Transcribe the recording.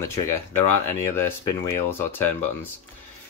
The trigger. There aren't any other spin wheels or turn buttons.